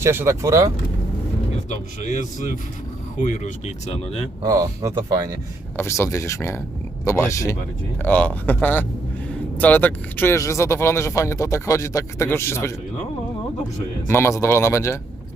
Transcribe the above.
Cieszy tak fura? Jest dobrze, jest w chuj różnica, no nie? O, no to fajnie. A wiesz co, odwieziesz mnie do Basi? Jak najbardziej. O. Co, ale tak czujesz, że zadowolony, że fajnie to tak chodzi, tak tego już się spodziewałem. Inaczej. No, dobrze jest. Mama zadowolona będzie?